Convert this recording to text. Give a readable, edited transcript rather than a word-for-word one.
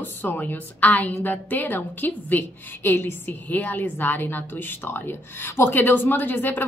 Sonhos ainda terão que ver eles se realizarem na tua história. Porque Deus manda dizer para